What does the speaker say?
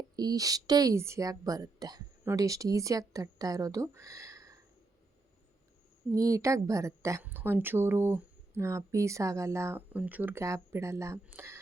ಇಷ್ಟೇ ಈಸಿಯಾಗಿ ಬರುತ್ತೆ ನೋಡಿ, ಎಷ್ಟು ಈಸಿಯಾಗಿ ತಟ್ತಾ ಇರೋದು, ನೀಟಾಗಿ ಬರುತ್ತೆ. ಒಂಚೂರು ಪೀಸ್ ಆಗಲ್ಲ, ಒಂಚೂರು ಗ್ಯಾಪ್ ಬಿಡಲ್ಲ.